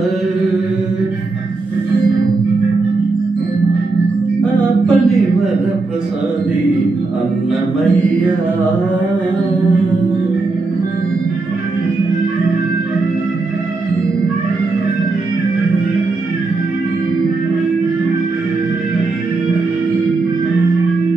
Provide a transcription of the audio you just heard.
అప్పని వర ప్రసాది అన్నమయ్యా.